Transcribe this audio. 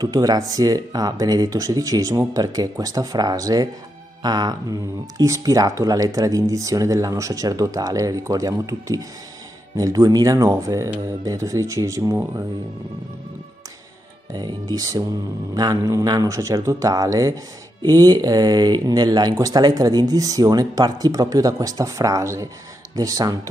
Tutto grazie a Benedetto XVI, perché questa frase ha ispirato la lettera di indizione dell'anno sacerdotale. Ricordiamo tutti, nel 2009 Benedetto XVI indisse un anno sacerdotale e in questa lettera di indizione partì proprio da questa frase del Santo.